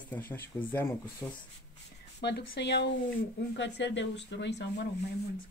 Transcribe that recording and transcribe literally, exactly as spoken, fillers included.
Asta așa și cu zeamă, cu sos. Mă duc să iau un cățel de usturoi sau, mă rog, mai mulți.